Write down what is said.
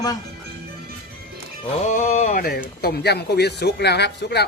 โอ้ ได้ต้มยำโควิดสุกแล้วครับ สุกแล้ว